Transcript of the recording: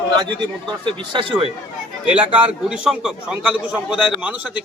রাজনৈতিক মতাদর্শে বিশ্বাসী হয়ে এলাকার গুড়ি সংখ্যক সংখ্যালঘু সম্প্রদায়ের মানুষ আছে।